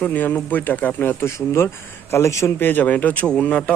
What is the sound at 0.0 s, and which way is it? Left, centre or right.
Speech, left.